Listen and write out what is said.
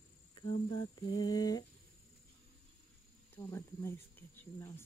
Ganbatte. Don't let the mice get you, mouse.